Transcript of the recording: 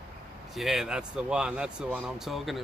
Yeah, that's the one. That's the one I'm talking